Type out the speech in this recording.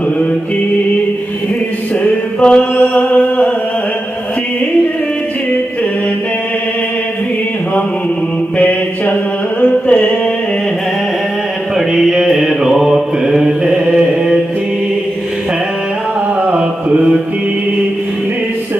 की निस्बत तीर जितने भी हम पे चलते हैं, पढ़िए रोक लेती है आपकी।